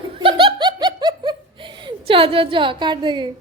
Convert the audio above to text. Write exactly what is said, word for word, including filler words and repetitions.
চ চ চ, কাট দেখে।